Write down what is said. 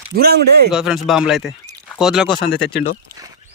దూరంగా ఉండే. ఇగో ఫ్రెండ్స్, బాంబులు అయితే కోతుల కోసం అయితే తెచ్చిండు.